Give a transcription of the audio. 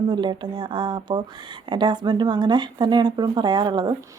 കേട്ടോ ഞാൻ. അപ്പോൾ എന്റെ ഹസ്ബൻഡും അങ്ങനെ തന്നെയാണ് എപ്പോഴും പറയാറുള്ളത്.